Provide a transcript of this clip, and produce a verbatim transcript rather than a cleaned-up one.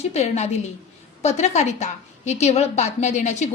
प्रेरणा दिली. पत्रकारिता ही केवळ बातम्या देण्याची.